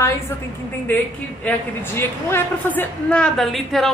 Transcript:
Mas eu tenho que entender que é aquele dia que não é pra fazer nada, literalmente.